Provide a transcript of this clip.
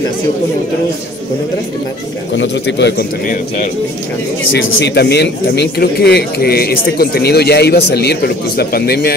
Nació con otras temáticas. Con otro tipo de contenido, claro. Sí, también creo que este contenido ya iba a salir, pero pues la pandemia.